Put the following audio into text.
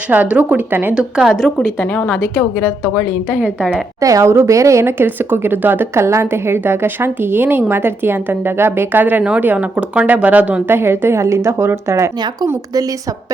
ಆದ್ರೂ ಕುಡಿತಾನೆ, ದುಃಖ ಆದ್ರೂ ಕುಡಿತಾನೆ, ಅವ್ನು ಅದಕ್ಕೆ ಹೋಗಿರೋದು ತಗೊಳ್ಳಿ ಅಂತ ಹೇಳ್ತಾಳೆ. ಮತ್ತೆ ಅವರು ಬೇರೆ ಏನೋ ಕೆಲ್ಸಕ್ಕೆ ಹೋಗಿರೋದು, ಅದಕ್ಕಲ್ಲ ಅಂತ ಹೇಳಿದಾಗ ಶಾಂತಿ ಏನೇ ಹಿಂಗ್ ಮಾತಾಡ್ತೀಯ ಅಂತಂದಾಗ, ಬೇಕಾದ್ರೆ ನೋಡಿ ಅವನ ಕುಡ್ಕೊಂಡೇ ಬರೋದು ಅಂತ ಹೇಳ್ತಾ ಅಲ್ಲಿಂದ ಹೊರಡ್ತಾಳೆ. ಯಾಕೋ ಮುಖದಲ್ಲಿ ಸಪ್ಪೆ.